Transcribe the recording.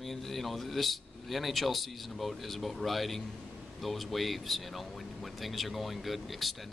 I mean, you know, the NHL season is about riding those waves. You know, when things are going good, extending.